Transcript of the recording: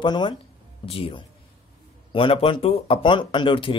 Upon 1 0, 1 upon 2 upon under 3।